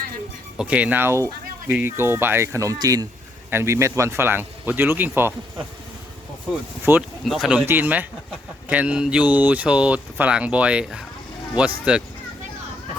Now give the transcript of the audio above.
Okay, now we go buy ขนมจีน and we met one ฝรั่ง. What you looking for? For food. Food. ขนมจีนไหม Can you show ฝรั่ง boy what's the